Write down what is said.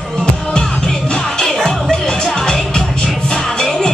Pop it, lock it, polka dot it, country 5 in.